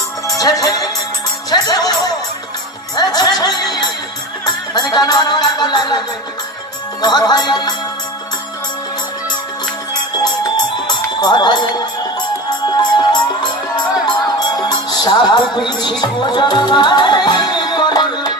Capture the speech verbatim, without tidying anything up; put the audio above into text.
छे छे छे हो ए छे मैंने गाना का लागे कहत है कहत है साप पीछे को जमाने।